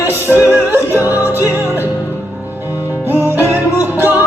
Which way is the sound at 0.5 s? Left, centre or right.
Right.